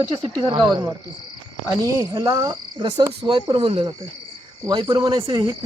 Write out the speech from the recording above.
सिट्टीसारखा आवाज मारतो आणि ह्याला रसल्स वायपर म्हणलं जातं. वायपर म्हणायचं हे.